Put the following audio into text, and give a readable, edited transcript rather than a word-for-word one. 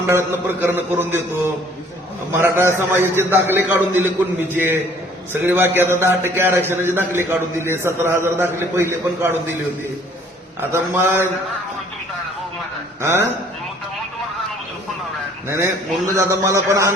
मंडळातलं प्रकरण करून देतो. मराठा समाजाचे दाखले काढून दिले कुणबीचे सगळे. बाकी आता 10% आरक्षणाचे दाखले काढून दिले. 17,000 दाखले पहिले पण काढून दिले होते. आता मग हा, नाही नाही, म्हणूनच आता मला पण.